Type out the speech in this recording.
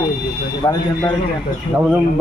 বাড়ি যান, বাড়ি যান।